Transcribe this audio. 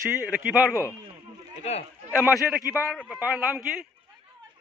এটা কি পাহাড় গো? এটা এ মাসি, এটা কি পাহাড়? পাহাড় নাম কি?